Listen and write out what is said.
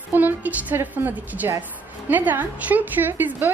Bunun iç tarafını dikeceğiz. Neden? Çünkü biz böyle